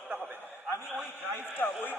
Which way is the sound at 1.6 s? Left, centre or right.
Left.